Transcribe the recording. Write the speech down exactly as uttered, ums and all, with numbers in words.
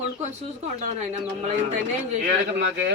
వండుకొని చూసుకుంటాం నాయన, మమ్మల్ని ఇంత అన్యాయం చేసి. మాకు.